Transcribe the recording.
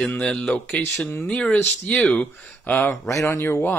in the location nearest you, right on your watch.